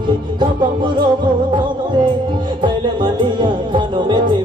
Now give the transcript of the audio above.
Khapang robo tongte naile maliya khano mete.